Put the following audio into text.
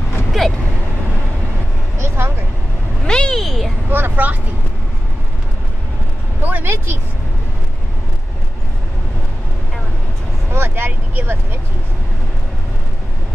Good. Who's hungry? Me! I want a Frosty. I want a Mitchie's. I want Mitchie's. I want Daddy to give us Mitchie's.